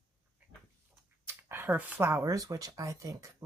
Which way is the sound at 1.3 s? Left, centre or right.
Right.